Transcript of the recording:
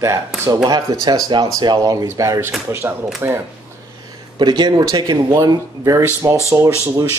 That. So we'll have to test it out and see how long these batteries can push that little fan. But again, we're taking one very small solar solution.